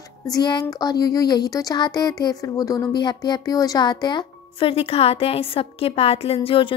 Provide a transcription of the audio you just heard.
Jiang और U U यही तो चाहते थे। फिर वो दोनों भी हैप्पी हैप्पी हो जाते हैं। फिर दिखाते हैं इस सब के बाद लिंजी और